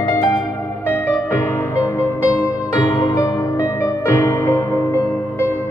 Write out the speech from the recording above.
(no speech)